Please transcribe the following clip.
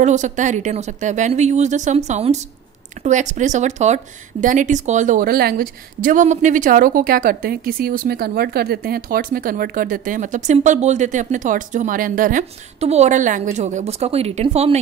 हो सकता है, रिटन हो सकता है। When we use the some sounds to express our thought then it is called the oral language. जब हम अपने विचारों को क्या करते हैं, किसी उसमें कन्वर्ट कर देते हैं, थॉट्स में कन्वर्ट कर देते हैं, मतलब सिंपल बोल देते हैं अपने थॉट्स जो हमारे अंदर हैं, तो वो ओरल लैंग्वेज हो गए, उसका कोई रिटन फॉर्म नहीं।